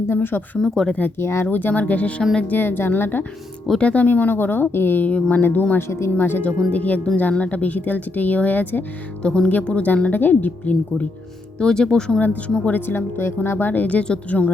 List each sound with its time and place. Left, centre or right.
0.1 s speech: left
0.6 s speech: centre
1.2 s speech: left
1.5 s speech: left
2.5 s speech: left
3.8 s speech: left
6.7 s speech: left
9.2 s speech: centre
11.6 s speech: centre
12.7 s speech: left